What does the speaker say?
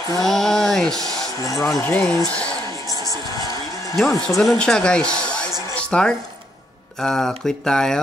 Nice. LeBron James. Yun. So, ganun siya, guys. Start. Quit tayo.